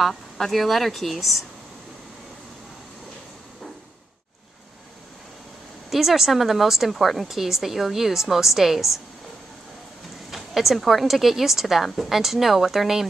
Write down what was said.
Of your letter keys. These are some of the most important keys that you'll use most days. It's important to get used to them and to know what their names